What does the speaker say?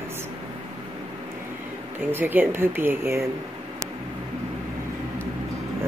Things are getting poopy again.